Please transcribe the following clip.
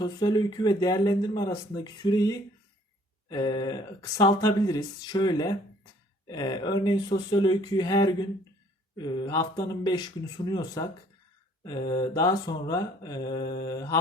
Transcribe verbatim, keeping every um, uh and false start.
Sosyal öykü ve değerlendirme arasındaki süreyi e, kısaltabiliriz. Şöyle, e, örneğin sosyal öyküyü her gün e, haftanın beş günü sunuyorsak e, daha sonra e,